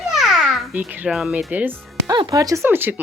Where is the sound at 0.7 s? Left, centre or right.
Right.